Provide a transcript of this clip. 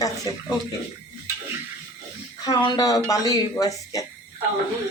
আছে, ওকে। খাওয়ানটা ভালোই হইব আজকে।